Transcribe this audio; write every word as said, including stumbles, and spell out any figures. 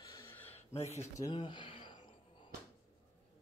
Make his dinner.